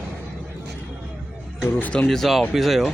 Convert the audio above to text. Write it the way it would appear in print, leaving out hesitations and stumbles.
तो रुस्तमजीचा ऑफिस आहे हो.